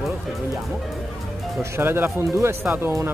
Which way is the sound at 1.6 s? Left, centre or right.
Right.